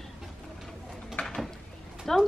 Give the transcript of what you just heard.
Dan